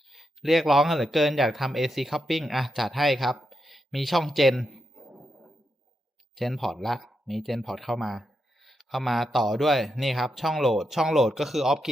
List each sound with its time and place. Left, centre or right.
0.1 s speech: centre
6.3 s speech: centre